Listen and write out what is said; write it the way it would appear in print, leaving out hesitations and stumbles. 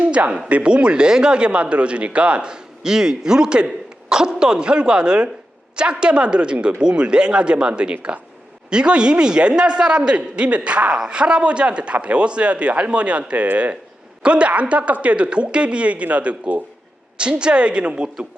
심장, 내 몸을 냉하게 만들어주니까 이렇게 컸던 혈관을 작게 만들어준 거예요. 몸을 냉하게 만드니까. 이거 이미 옛날 사람들 이미 다 할아버지한테 다 배웠어야 돼요. 할머니한테. 그런데 안타깝게도 도깨비 얘기나 듣고 진짜 얘기는 못 듣고.